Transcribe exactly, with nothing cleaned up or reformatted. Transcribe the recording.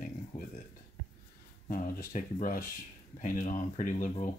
With it. Uh, just take your brush, paint it on pretty liberal.